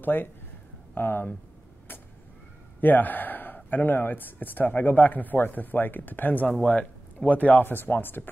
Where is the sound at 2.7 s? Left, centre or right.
Left.